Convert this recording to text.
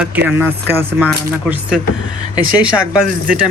কি রান্না আজকে আছে, মা রান্না করছে সেই শাক ভাজি যেটা।